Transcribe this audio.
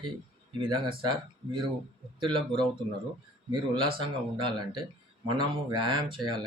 ఈ విధంగా సార్ మీరు ఒత్తిళ్ళకు గురవుతున్నారు, మీరు ఉల్లాసంగా ఉండాలంటే మనము వ్యాయామం చేయాలి.